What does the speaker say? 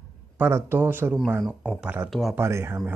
Para todo ser humano o para toda pareja, mejor.